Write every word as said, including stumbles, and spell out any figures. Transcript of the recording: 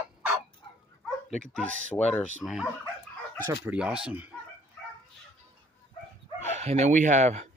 Look at these sweaters, man. These are pretty awesome. And then we have